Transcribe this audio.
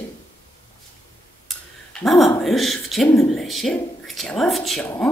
Mała mysz w ciemnym lesie chciała wciąż.